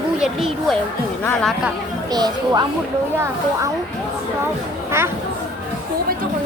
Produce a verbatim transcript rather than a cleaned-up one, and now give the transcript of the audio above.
บูเยลลี่ด้วยโอ้โหน่ารักอะแต่โซเอาหมดเลยอะโซเอา ฮะ กูไปจก